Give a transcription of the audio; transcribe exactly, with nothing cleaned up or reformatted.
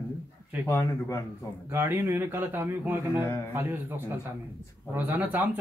ठीक। पानी दुकान तो गाड़ी नु ने कल तामी खो कना खाली दोस्त कल तामी रोजाना चाम।